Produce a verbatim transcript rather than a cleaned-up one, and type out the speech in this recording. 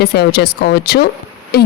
Save చేసుకోవచ్చు.